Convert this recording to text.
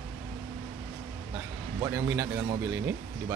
Nah, buat yang minat dengan mobil ini, di